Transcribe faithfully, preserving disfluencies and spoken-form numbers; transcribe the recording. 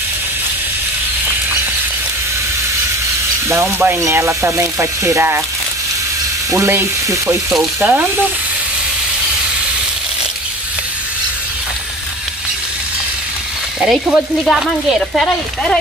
Dá um banho nela também para tirar o leite que foi soltando. Peraí que eu vou desligar a mangueira. Peraí, peraí.